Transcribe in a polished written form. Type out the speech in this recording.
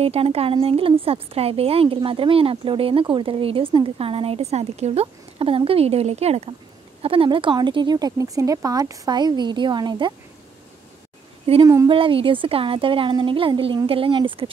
ആയിട്ടാണ് കാണുന്നതെങ്കിൽ ഒന്ന് സബ്സ്ക്രൈബ് ചെയ്യുക, എങ്കിൽ മാത്രമേ ഞാൻ അപ്ലോഡ് ചെയ്യുന്ന കൂടുതൽ വീഡിയോസ് നിങ്ങൾക്ക് കാണാനായിട്ട് സാധിക്കുകയുള്ളൂ. അപ്പോൾ നമുക്ക് വീഡിയോയിലേക്ക് കിടക്കാം. അപ്പോൾ നമ്മൾ ക്വാണ്ടിറ്റേറ്റീവ് ടെക്നിക്സിന്റെ പാർട്ട് 5 വീഡിയോ ആണിത്. ഇതിനു മുമ്പുള്ള വീഡിയോസ് കാണാത്തവരാണെന്നുണ്ടെങ്കിൽ അതിന്റെ ലിങ്കെല്ലാം ഞാൻ ഡിസ്ക്രിപ്ഷൻ